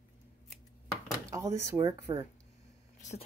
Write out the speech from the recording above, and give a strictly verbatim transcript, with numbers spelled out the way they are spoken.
All this work for just a